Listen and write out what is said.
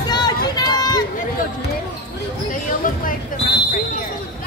Go, Gina! So you look like the ref right here.